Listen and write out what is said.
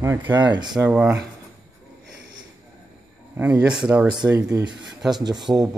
Okay, so only yesterday I received the passenger floorboard.